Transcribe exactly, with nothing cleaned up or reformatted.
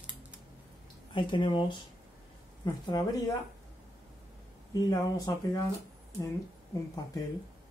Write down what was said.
Ahí tenemos nuestra brida y la vamos a pegar en un papel.